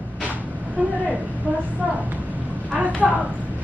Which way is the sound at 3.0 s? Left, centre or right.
Centre.